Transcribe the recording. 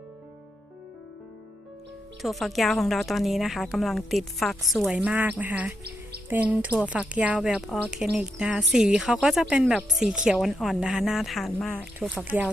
ถั่วฝักยาวของเราตอนนี้นะคะกำลังติดฝักสวยมากนะคะ เป็นถั่วฝักยาวแบบออร์แกนิกนะคะ สีเขาก็จะเป็นแบบสีเขียวอ่อนๆนะคะ น่าทานมาก ถั่วฝักยาว